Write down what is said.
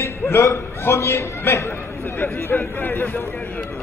Le 1er mai.